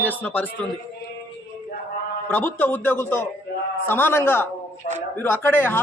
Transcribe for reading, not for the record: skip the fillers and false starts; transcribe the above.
చేస్తున్న పరిస్థితి ఉంది. ప్రభుత్వ ఉద్యోగులతో సమానంగా వీరు అక్కడే.